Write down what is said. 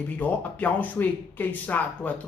ပြီးတော့အပြောင်းရွှေ့ကိစ္စအတွက်သူ